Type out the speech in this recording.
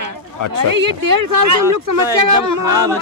अच्छा, अरे ये 1.5 साल से हम लोग समस्या का।